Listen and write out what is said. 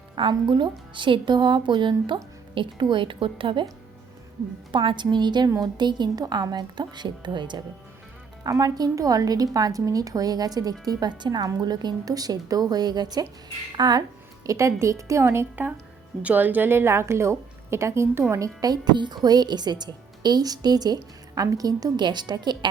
আমগুলো সেদ্ধ হওয়া পর্যন্ত একটু ওয়েট করতে হবে। 5 মিনিটের মধ্যেই কিন্তু আম একদম সেদ্ধ হয়ে যাবে। আমার কিন্তু অলরেডি 5 মিনিট হয়ে গেছে, দেখতেই পাচ্ছেন আমগুলো কিন্তু সেদ্ধও হয়ে গেছে। আর এটা দেখতে অনেকটা জল জলে লাগলেও এটা কিন্তু অনেকটাই ঠিক হয়ে এসেছে। এই স্টেজে আমি কিন্তু গ্যাসটাকে